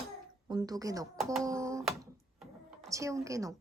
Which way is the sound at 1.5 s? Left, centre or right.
Centre.